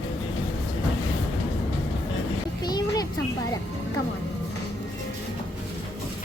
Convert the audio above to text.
Favourite സംഭാരം. Come on.